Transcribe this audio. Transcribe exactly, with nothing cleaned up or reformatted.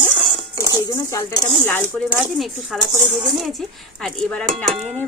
তো সেই জন্য চালটাকে আমি লাল করে ভাজিনি, একটু সাদা করে ভেজে নিয়েছি। আর এবার আমি নামিয়ে নেব।